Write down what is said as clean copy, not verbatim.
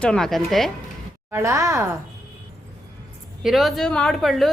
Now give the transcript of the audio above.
నాకంతే. వాళ్ళ ఈరోజు మామిడి పళ్ళు.